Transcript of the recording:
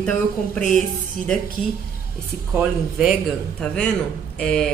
Então eu comprei esse daqui, esse Colin Vegan, tá vendo? É